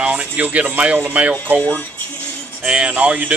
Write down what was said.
On it, you'll get a male-to-male cord, and all you do